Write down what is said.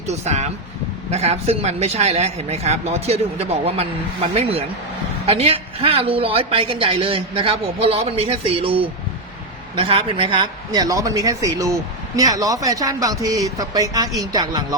4.3 นะครับ ซึ่งมันไม่ใช่แล้วเห็นไหมครับล้อเทียบที่ผมจะบอกว่ามันไม่เหมือน อันเนี้ย5รู100ไปกันใหญ่เลยนะครับผมเพราะล้อมันมีแค่4รู นะครับเห็นไหมครับเนี่ยล้อมันมีแค่4รูเนี่ยล้อแฟชั่นบางทีสเปคอ้างอิงจากหลังล้อ